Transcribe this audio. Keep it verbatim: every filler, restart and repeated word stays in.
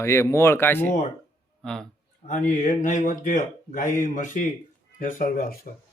हे मोळ काशी. मोळ. हां. आणि हे नैवेद्य, गाई, म्हशी हे सर्व असतं.